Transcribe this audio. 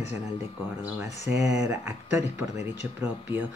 Nacional de Córdoba, ser actores por derecho propio.